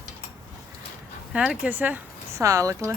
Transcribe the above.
Herkese sağlıklı.